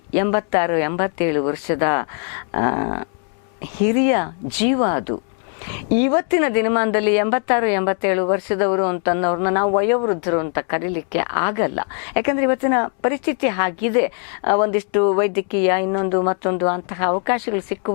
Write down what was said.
86, 87 ವರ್ಷದ ಹಿರಿಯ ಜೀವ ಅದು. ಇವತ್ತಿನ ದಿನಮಾನದಲ್ಲಿ 86, 87 ವರ್ಷದವರು ಅಂತನ್ನೋರನ್ನ ನಾವು ವಯೋವೃದ್ಧರು ಅಂತ ಕರೀಲಿಕ್ಕೆ ಆಗಲ್ಲ. ಯಾಕಂದರೆ ಇವತ್ತಿನ ಪರಿಸ್ಥಿತಿ ಹಾಗಿದೆ. ಒಂದಿಷ್ಟು ವೈದ್ಯಕೀಯ, ಇನ್ನೊಂದು ಮತ್ತೊಂದು ಅಂತಹ ಅವಕಾಶಗಳು ಸಿಕ್ಕುವ.